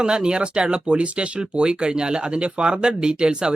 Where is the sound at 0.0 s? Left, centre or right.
Right.